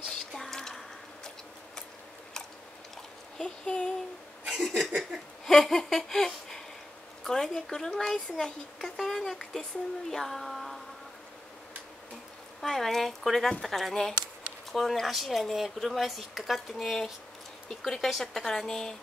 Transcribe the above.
した。へへ。これで車椅子が引っかからなくて済むよ。前はねこれだったからね、このね足がね車椅子引っかかってねひっくり返しちゃったからね。